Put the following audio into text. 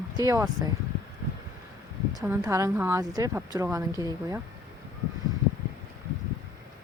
뛰어왔어요. 저는 다른 강아지들 밥 주러 가는 길이고요.